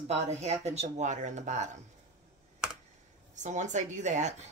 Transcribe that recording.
About a half inch of water in the bottom. So once I do that,